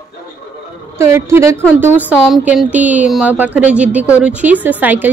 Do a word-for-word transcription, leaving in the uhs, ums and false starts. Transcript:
ତ ଏଠି ଦେଖନ୍ତୁ, ସମ୍ କେମିତି ମୋ ପାଖରେ ଜିଦି କରୁଛି, ସେ ସାଇକେଲ।